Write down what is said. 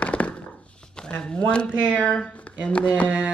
I have one pair, and then